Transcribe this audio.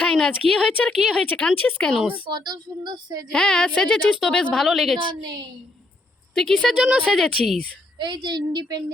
সাইনাজ, কি হয়েছে রে, কি হয়েছে, কাঁদছিস কেন? কত সুন্দর সেজেছি। হ্যাঁ, সেজেছিস তো, বেশ ভালো লেগেছে। নেই। তুই কিসের জন্য সেজেছিস? এই যে ইন্ডিপেন্ডেন্স।